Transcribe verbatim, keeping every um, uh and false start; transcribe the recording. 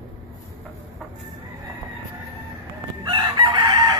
(no speech)